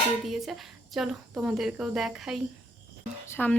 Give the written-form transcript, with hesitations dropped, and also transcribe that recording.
দিয়ে দিয়েছে। চলো তোমাদেরকেও দেখাই। সামনে।